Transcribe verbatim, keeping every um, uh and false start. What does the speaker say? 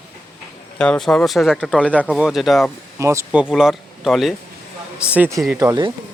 তারপর সর্বশেষ একটা ট্রলি দেখাবো, যেটা most popular trolley, C three trolley.